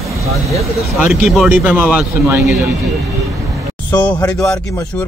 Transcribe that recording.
हर की पौड़ी पे हम आवाज़ सुनवाएंगे जल की। हरिद्वार की मशहूर।